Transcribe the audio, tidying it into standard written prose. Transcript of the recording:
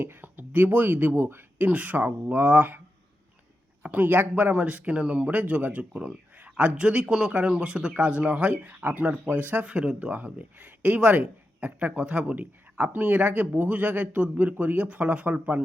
দেবই দেব ইনশাআল্লাহ। আপনি একবার আমার স্ক্রিনের নম্বরে যোগাযোগ করুন। আর যদি কোনো কারণবশত কাজ না হয়, আপনার পয়সা ফেরত দেওয়া হবে। এইবারে একটা কথা বলি, আপনি এর আগে বহু জায়গায় তদবির করিয়ে ফলাফল পান।